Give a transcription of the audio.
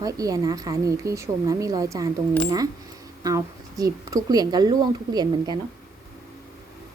พ่อเอียนะคะนี่พี่ชมนะมีรอยจานตรงนี้นะ เอาหยิบทุกเหรียญกันล่วงทุกเหรียญเหมือนกันเนาะ